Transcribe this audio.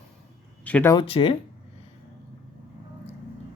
সেটা হচ্ছে।